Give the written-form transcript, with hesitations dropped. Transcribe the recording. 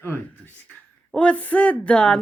Ой, Дуська. Оце да.